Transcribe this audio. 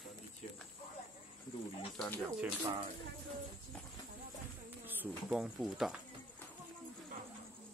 1000，鹿林山2800。曙光步道。